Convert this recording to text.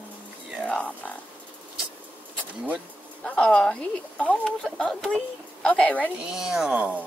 Yeah. No, I'm not. You wouldn't? Oh, he old, ugly. Okay, ready? Damn.